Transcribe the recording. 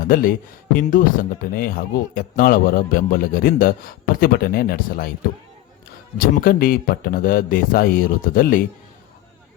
ಹಿಂದೂ ಸಂಘಟನೆ ಹಾಗೂ ಯತ್ನಾಳ್ ಅವರ ಬೆಂಬಲಿಗರಿಂದ ಪ್ರತಿಭಟನೆ ನಡೆಸಲಾಯಿತು. ಜಮಖಂಡಿ ಪಟ್ಟಣದ ದೇಸಾಯಿ ವೃತ್ತದಲ್ಲಿ.